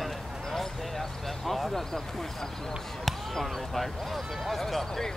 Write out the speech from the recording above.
Honestly, that point actually shot a little higher. That was tough.